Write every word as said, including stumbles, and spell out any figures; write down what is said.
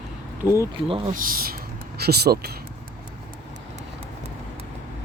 Тут у нас шістсот.